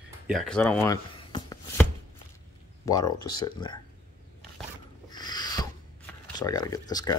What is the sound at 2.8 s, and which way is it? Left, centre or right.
Speech, centre.